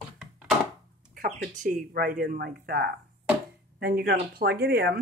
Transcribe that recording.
cup of tea right in like that. Then you're going to plug it in.